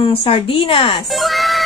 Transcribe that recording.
Sardinas.